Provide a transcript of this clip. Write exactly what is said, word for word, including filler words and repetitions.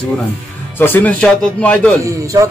So, sino shoutout mo, idol? Shout